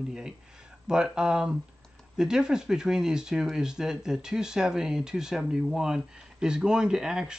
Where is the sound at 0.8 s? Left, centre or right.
Centre.